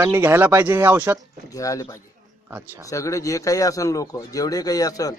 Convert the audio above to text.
घ्यायला पाहिजे हे औषध? घ्यायला पाहिजे. सगळे जे काही असन लोक, जेवढे काही असन.